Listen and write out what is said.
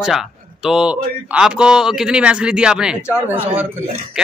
अच्छा, तो आपको कितनी भैंस खरीदी आपने? 4 भैंस।